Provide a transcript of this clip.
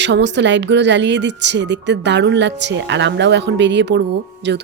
সমস্ত লাইটগুলো জ্বালিয়ে দিচ্ছে, দেখতে দারুণ লাগছে। আর আমরাও এখন বেরিয়ে পড়বো, যেহেতু।